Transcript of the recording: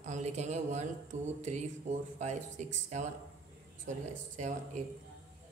हम लिखेंगे 1 2 3 4 5 6 7, सॉरी 7 8।